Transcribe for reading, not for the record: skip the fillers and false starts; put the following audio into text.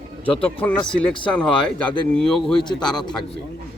যতক্ষণ না সিলেকশন হয়, যাদের নিয়োগ হয়েছে তারা থাকবে।